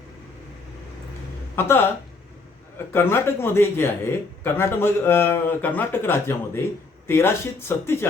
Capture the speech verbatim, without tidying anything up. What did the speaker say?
आता कर्नाटकमध्ये जे आहे, कर्नाटक कर्नाटक राज्यामध्ये तेराशे सत्तेचाळीस.